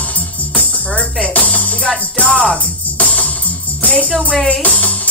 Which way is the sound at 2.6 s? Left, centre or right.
Left.